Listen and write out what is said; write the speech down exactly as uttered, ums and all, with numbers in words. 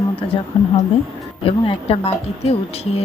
মতো যখন হবে এবং একটা বাটিতে উঠিয়ে।